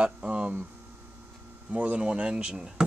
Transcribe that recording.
More than one engine.